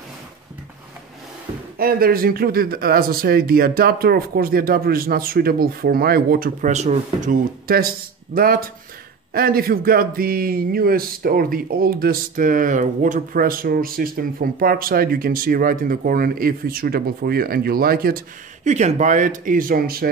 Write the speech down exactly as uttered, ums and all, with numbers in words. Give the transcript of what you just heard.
And there is included, as I say, the adapter. Of course, the adapter is not suitable for my water pressure to test that. And if you've got the newest or the oldest uh, water pressure system from Parkside, you can see right in the corner if it's suitable for you and you like it. You can buy it. It's on sale.